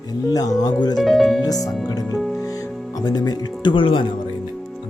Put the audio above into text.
എല്ലാ ആകുലതകളും എല്ലാ സങ്കടങ്ങളും അവന്റെ മേൽ ഇട്ടുകൊള്ളുവാനാണ് പറയുന്നത്.